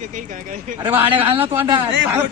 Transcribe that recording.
अरे भाड्या घाल ना तोंडात.